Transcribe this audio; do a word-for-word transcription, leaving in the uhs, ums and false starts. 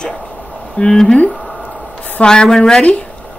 Mm-hmm. Fire when ready.